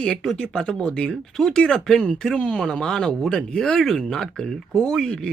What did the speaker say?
819இல் சூத்திர பெண் திருமணமான உடன் 7 நாட்கள் கோயிலில்.